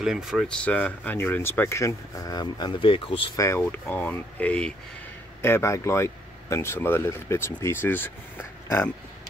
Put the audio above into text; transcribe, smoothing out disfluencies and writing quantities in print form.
In for its annual inspection, and the vehicle's failed on a airbag light and some other little bits and pieces.